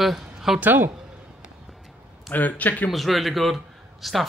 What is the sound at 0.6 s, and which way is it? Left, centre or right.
Speech, right.